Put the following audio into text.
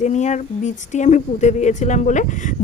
গার্ডেনিয়ার বীজটি আমি পুঁতে দিয়েছিলাম বলে।